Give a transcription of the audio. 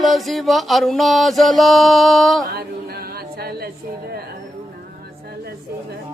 Shiva Arunachala. Arunachal Shiva Arunachal Shiva.